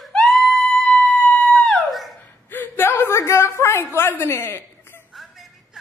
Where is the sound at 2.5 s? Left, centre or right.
Left.